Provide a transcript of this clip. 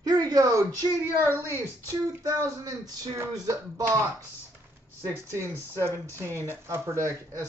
Here we go, JDR Leafs 2002's box, 16-17 Upper Deck.